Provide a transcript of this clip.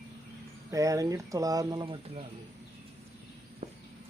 വേണമെങ്കിൽ എടുത്തോളാം എന്നുള്ള മട്ടിലാണ്.